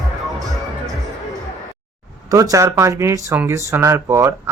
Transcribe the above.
তো 4-5 মিনিট সঙ্গীত শোনার পর।